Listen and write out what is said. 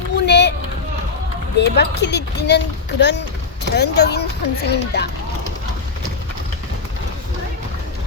분에 네 바퀴를 뛰는 그런 자연적인 현상입니다.